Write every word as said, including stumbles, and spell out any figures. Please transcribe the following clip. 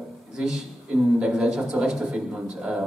sich in der Gesellschaft zurechtzufinden und äh,